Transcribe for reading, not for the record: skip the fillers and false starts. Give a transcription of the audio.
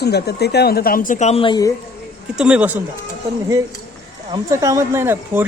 जातात. ते काय म्हणतात, आमचं काम नाही आहे की तुम्ही बसून जा. पण हे आमचं कामच नाही ना फोड.